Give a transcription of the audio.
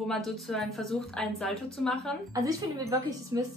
Wo man sozusagen versucht, einen Salto zu machen. Also ich finde mir wirklich, es müsste